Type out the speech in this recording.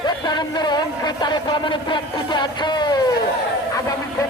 তারুণ্যের অংশ তারেক রহমানের প্রার্থীতে আছে। আগামী।